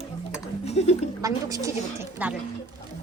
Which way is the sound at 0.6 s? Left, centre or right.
Left.